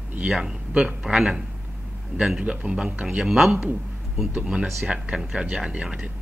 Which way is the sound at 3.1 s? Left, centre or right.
Centre.